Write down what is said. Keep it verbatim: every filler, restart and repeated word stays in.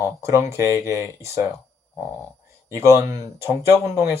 어, 그런 계획에 있어요. 어, 이건 정적 운동에서.